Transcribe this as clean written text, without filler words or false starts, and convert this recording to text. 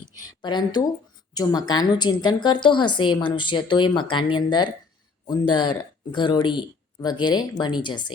પરંતુ જો મકાનનું ચિંતન કરતો હશે મનુષ્ય, તો એ મકાનની અંદર ઉંદર, ગરોળી વગેરે બની જશે.